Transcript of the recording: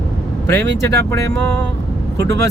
ప్రేమించేటప్పుడేమో కుటుంబ.